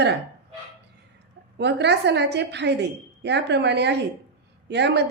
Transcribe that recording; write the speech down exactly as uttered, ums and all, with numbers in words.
वक्रासनाचे फायदे याप्रमाणे आहेत. यामध्ये.